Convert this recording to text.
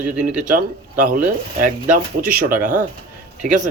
যদি নিতে চান তাহলে একদম 2500 টাকা। হ্যাঁ, ঠিক আছে।